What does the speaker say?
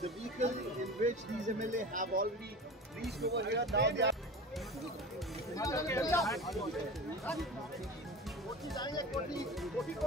The vehicle in which these MLA have already reached over here. Now they are.